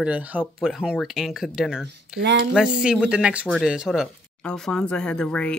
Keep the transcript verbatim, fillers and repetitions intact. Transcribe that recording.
To help with homework and cook dinner. Let's see what the next word is. Hold up. Alfonza had to write.